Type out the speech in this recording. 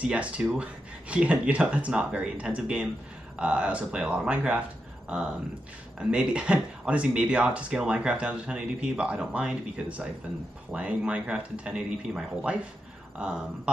CS2. Yeah, you know, that's not a very intensive game. I also play a lot of Minecraft. And maybe, honestly, maybe I'll have to scale Minecraft down to 1080p, but I don't mind because I've been playing Minecraft in 1080p my whole life.